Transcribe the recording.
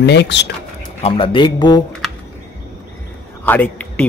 Next আমরা দেখব আরেকটি।